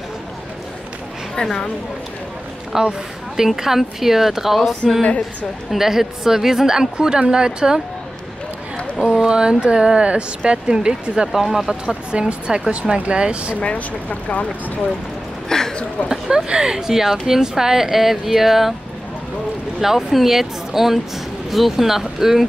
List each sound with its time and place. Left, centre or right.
1.3 s a woman's voice: centre
2.7 s a woman's voice: centre
5.0 s speech: left
5.7 s a woman's voice: centre
9.2 s speech: right
11.3 s a woman's voice: centre
11.7 s speech: centre
13.6 s speech: left
15.4 s a sound: centre
16.1 s a woman's voice: centre
19.8 s a woman's voice: centre